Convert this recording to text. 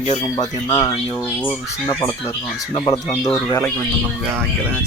எங்கே இருக்குன்னு பார்த்தீங்கன்னா, இங்கே ஊர் சின்ன பாலத்தில் இருக்கோம். சின்ன பாலத்தில் வந்து ஒரு வேலைக்கு வந்திருந்தோங்க. அங்கே தான்.